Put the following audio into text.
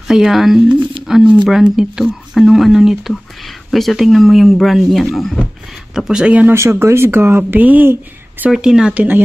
Ayan, anong brand nito? Anong ano nito? Guys, so tingnan mo yung brand niya, no? Tapos, ayan na siya, guys. Grabe. Sorti natin. Ayan.